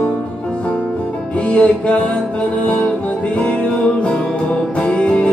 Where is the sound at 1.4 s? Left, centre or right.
Left.